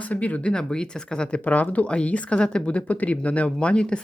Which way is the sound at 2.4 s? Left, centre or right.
Left.